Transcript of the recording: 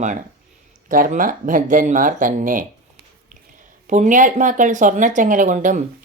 കർമ്മബദ്ധന്മാർ തന്നെ. പുണ്യാത്മാക്കൾ സ്വർണ്ണച്ചങ്ങല കൊണ്ടും.